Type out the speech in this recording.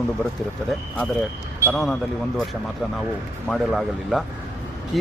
ಬರುತ್ತಿರುತ್ತದೆ. ಆದರೆ ಕರೋನಾದಲ್ಲಿ ಒಂದು ವರ್ಷ ಮಾತ್ರ ನಾವು ಮಾಡಲಾಗಲಿಲ್ಲ.